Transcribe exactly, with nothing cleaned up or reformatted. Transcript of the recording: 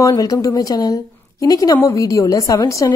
Welcome to my channel. இன்னைக்கு நம்ம வீடியோவில் செவன்த் ஸ்டாண்டர்ட்.